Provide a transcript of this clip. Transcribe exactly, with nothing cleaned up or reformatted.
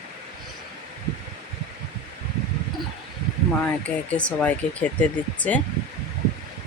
মা একে একে সবাইকে খেতে দিচ্ছে।